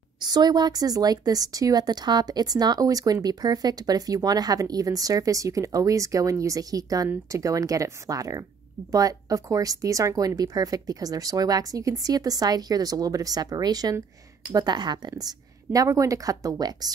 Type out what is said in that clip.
Soy wax is like this too at the top. It's not always going to be perfect, but if you want to have an even surface, you can always go and use a heat gun to go and get it flatter. But of course, these aren't going to be perfect because they're soy wax. You can see at the side here, there's a little bit of separation, but that happens. Now we're going to cut the wicks.